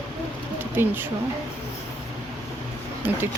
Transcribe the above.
এটা 300। এটা একটু।